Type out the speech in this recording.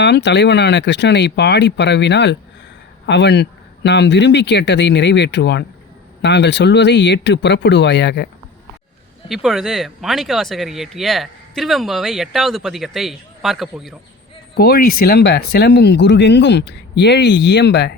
தலைவனான கிருஷ்ணனை பாடி பரவினால் அவன் நாம் விரும்பி கேட்டதை நிறைவேற்றுவான். நாங்கள் சொல்வதை ஏற்று புறப்படுவாயாக. இப்பொழுது மாணிக்கவாசகர் இயற்றிய திருவெம்பாவை 8வது பதிகத்தை பார்க்க போகிறோம். கோழி சிலம்ப சிலம்பும் குருகெங்கும் ஏழில் இயம்ப.